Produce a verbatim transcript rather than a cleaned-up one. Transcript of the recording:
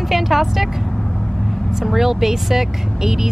Fantastic. Some real basic eighties.